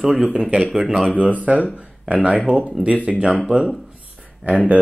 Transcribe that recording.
Sure you can calculate now yourself, and I hope this example and